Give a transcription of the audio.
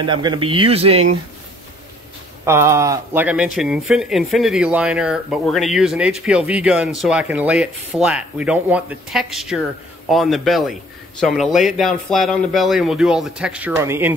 And I'm gonna be using, like I mentioned, Infinity Liner, but we're gonna use an HPLV gun so I can lay it flat. We don't want the texture on the belly. So I'm gonna lay it down flat on the belly and we'll do all the texture on the